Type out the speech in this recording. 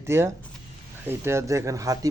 এটা দেখেন হাতি।